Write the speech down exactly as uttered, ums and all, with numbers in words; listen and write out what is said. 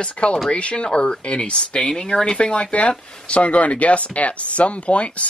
discoloration or any staining or anything like that. So I'm going to guess at some point